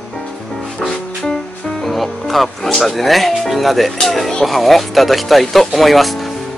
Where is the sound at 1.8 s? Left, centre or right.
Centre.